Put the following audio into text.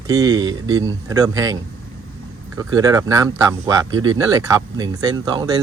ที่ดินเริ่มแห้ง ก็คือระดับน้ำต่ำกว่าผิวดินนั่นแหละครับ1เซน2เซน